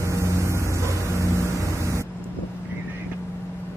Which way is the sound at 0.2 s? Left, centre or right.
Right.